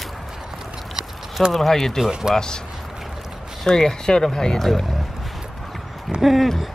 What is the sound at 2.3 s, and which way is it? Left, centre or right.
Speech, left.